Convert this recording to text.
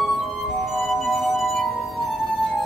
(no speech)